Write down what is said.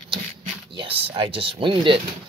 Yes, I just winged it.